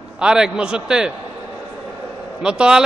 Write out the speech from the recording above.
Arek, może ty? No to ale.